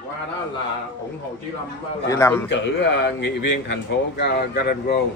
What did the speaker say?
Qua đó là ủng hộ Chí Lâm là Chí Lâm. Ứng cử nghị viên thành phố Garden Grove.